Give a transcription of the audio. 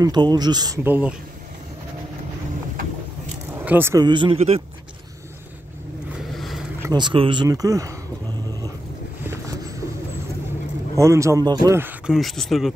900 доллар. Краска өзүнүкү дейт. Краска өзүнүкү. Анын жанындагы күмүш түстөгү.